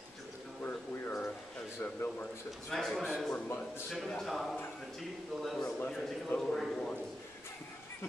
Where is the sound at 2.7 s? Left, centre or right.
Centre.